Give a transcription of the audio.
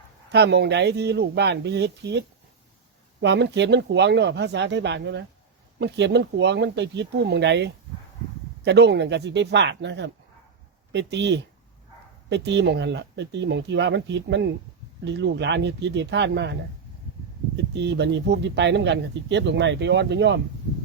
ถ้าหม่องใดที่ลูกบ้านไปเฮ็ดผิด ว่ามันเขตมันขวางเนาะ ภาษาไทบ้านเนาะนะ มันเขตมันขวาง มันไปผิดภูมิหม่องใด กระด้งนั่นก็สิไปฟาดนะครับ ไปตีหม่องหั่นละ ไปตีหม่องที่ว่ามันผิด มันลูกหลานเฮ็ดผิดเฮ็ดพลาดมานะ ไปตี บัดนี้ผู้ที่ไปนำกันก็สิเก็บดอกไม้ไปอ้อนไปย้อม